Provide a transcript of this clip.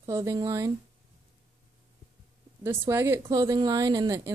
Clothing line. The Swagit clothing line and the